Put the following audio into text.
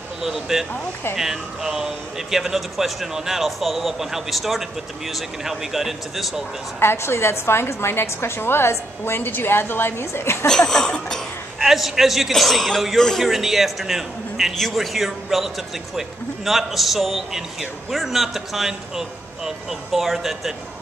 A little bit. Oh, okay. And if you have another question on that, I'll follow up on how we started with the music and how we got into this whole business. Actually, that's fine, because my next question was, when did you add the live music? As you can see, you know, you're here in the afternoon, and you were here relatively quick. Not a soul in here. We're not the kind of bar that